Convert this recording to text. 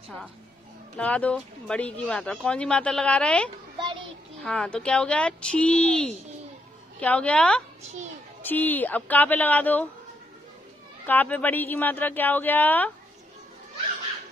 हाँ लगा दो बड़ी की मात्रा। कौन सी मात्रा लगा रहे? बड़ी की। हाँ तो क्या हो गया? छी। क्या हो गया? छी। छी। अब का पे लगा दो, का पे बड़ी की मात्रा क्या हो गया?